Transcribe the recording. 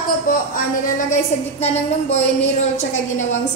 Ako po, nilalagay sa gitna ng lumboy, niroll tsaka ginawang